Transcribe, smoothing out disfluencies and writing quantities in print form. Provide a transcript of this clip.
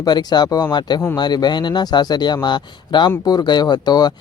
પરીક્ષા આપવા માટે હું મારી બહેનના સાસરિયામાં રામપુર ગયો હતો.